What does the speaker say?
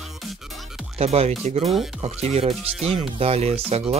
Добавить игру, активировать в Steam, далее согласен.